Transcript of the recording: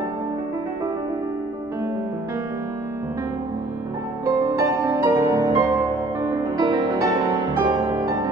(no speech)